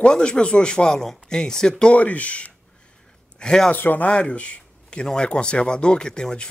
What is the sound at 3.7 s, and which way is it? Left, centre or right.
Speech, left.